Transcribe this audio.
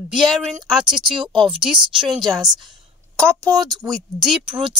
Bearing attitude of these strangers, coupled with deep-rooted.